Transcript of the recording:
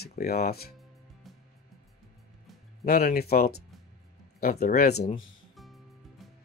Basically off. Not any fault of the resin.